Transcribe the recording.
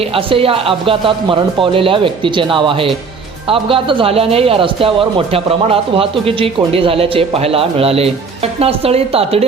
असे या अपघातात मरण पावलेल्या व्यक्तीचे नाव आहे. अपघात झाल्याने या रस्त्यावर मोठ्या प्रमाणात वाहतुकीची कोंडी झाल्याचे पाहायला मिळाले. घटनास्थळी तातडीने.